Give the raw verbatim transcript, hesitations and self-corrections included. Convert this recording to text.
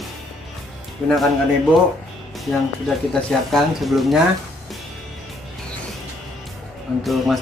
Gunakan kanebo yang sudah kita siapkan sebelumnya. Untuk Mas.